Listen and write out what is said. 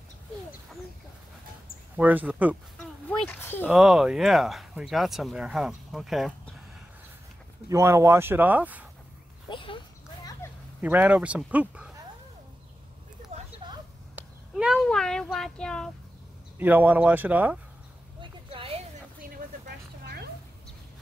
Here you go. Where's the poop? Right here. Oh, yeah. We got some there, huh? Okay. You want to wash it off? Yeah. What happened? You ran over some poop. Oh. We could wash it off? No, I wash it off. You don't want to wash it off? We could dry it and then clean it with a brush tomorrow.